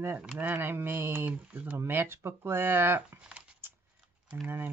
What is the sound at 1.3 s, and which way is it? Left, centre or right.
Speech, right.